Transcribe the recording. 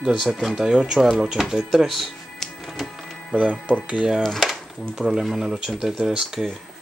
Del 78 al 83, ¿verdad? Porque ya hubo un problema en el 83 que